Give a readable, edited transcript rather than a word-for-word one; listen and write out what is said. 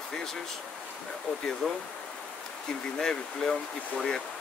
Διευθύνσεις, ότι εδώ κινδυνεύει πλέον η πορεία.